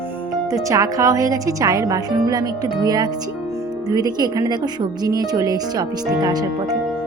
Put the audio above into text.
তো চা খাওয়া হয়ে গেছে, চায়ের বাসনগুলো আমি একটু ধুয়ে রাখছি। ধুয়ে রেখে এখানে দেখো সবজি নিয়ে চলে এসেছি অফিস থেকে আসার পথে।